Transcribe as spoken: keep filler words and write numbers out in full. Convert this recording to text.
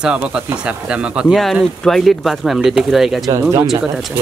अब कति हिसाब किताबमा कति यहाँ अनि टोयलेट बाथरुम हामीले देखिरहेका छौँ, यो चाहिँ कता छ?